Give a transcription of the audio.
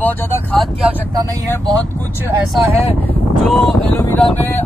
बहुत ज़्यादा खाद की आवश्यकता नहीं है। बहुत कुछ ऐसा है जो एलोवेरा में।